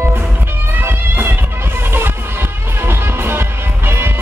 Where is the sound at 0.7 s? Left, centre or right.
Right.